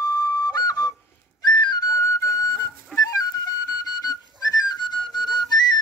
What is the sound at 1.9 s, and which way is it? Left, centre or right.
Music, left.